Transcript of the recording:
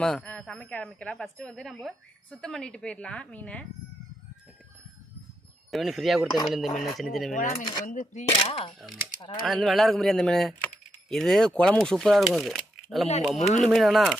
சமைக்க ஆரம்பிக்கலாம். ஃபர்ஸ்ட் வந்து நம்ம சுத்தம் பண்ணிட்டு போயிடலாம் மீனை. மீன் ஃப்ரீயாக கொடுத்த மீன் இந்த மீன், சின்ன சின்ன மீன். கோலா மீனுக்கு வந்து ஃப்ரீயா? ஆனால் இந்த நல்லா இருக்கும் அந்த மீன். இது குழம்பு சூப்பராக இருக்கும். இது நல்லா முள்ளு மீன். ஆனால்.